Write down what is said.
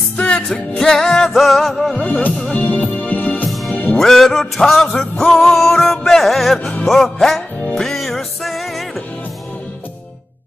Stay together. Whether times are good or bad, or happy or sad.